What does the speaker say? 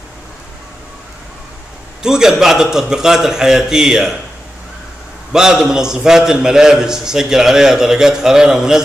توجد بعض التطبيقات الحياتية، بعض منظفات الملابس يسجل عليها درجات حرارة مناسبة.